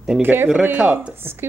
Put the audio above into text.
Then you got your ricotta.